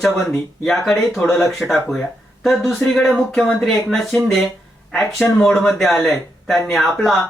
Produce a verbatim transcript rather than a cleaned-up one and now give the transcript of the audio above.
बंदी याकडे थोडं लक्ष टाकूया. तर दुसरीकडे मुख्यमंत्री एकनाथ शिंदे ॲक्शन मोडमध्ये आले आहेत. त्यांनी आपला.